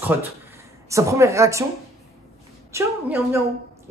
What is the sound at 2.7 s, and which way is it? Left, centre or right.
Speech, centre.